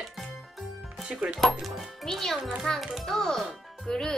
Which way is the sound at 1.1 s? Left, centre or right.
Right.